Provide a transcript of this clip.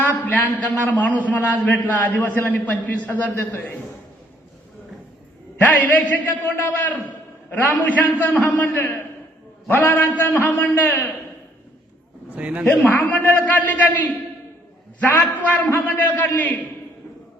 Plan करणारा माणूस मला आज भेटला. आदिवासीला मी 25,000 देतोय. ह्या इलेक्शनच्या तोंडावर रामोशांचं महामंडळ, भलारांचं महामंडळ, हे महामंडळ काढली त्यांनी, जातवार महामंडळ काढली.